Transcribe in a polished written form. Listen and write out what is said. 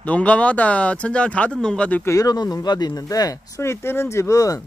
농가마다 천장을 닫은 농가도 있고 열어놓은 농가도 있는데 순이 뜨는 집은